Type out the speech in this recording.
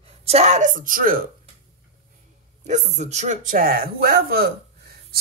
Child, this a trip. This is a trip, child. Whoever.